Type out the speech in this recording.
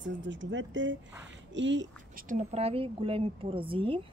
С дъждовете и ще направи големи поразии.